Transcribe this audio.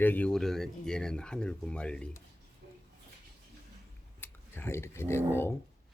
여기 우리는 얘는 하늘구말리. 자, 이렇게 되고.